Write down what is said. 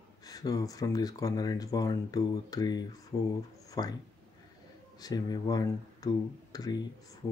So from this corner ends 1, 2, 3, 4, 5. Same way 1, 2, 3, 4.